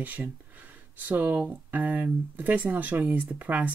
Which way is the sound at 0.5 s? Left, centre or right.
Right.